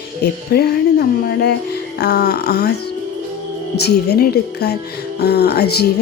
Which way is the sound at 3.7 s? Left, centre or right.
Left.